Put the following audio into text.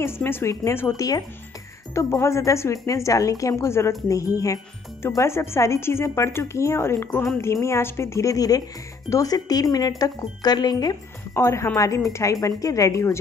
इसमें स्वीटनेस होती है, तो बहुत ज़्यादा स्वीटनेस डालने की हमको ज़रूरत नहीं है। तो बस अब सारी चीज़ें पड़ चुकी हैं और इनको हम धीमी आंच पे धीरे धीरे 2 से 3 मिनट तक कुक कर लेंगे और हमारी मिठाई बनके रेडी हो जाएगी।